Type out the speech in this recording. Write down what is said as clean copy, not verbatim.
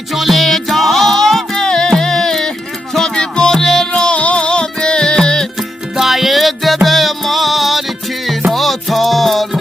চলে যাবে, সবই পরে রবে, গায়ে দেবে মার ছিনথন।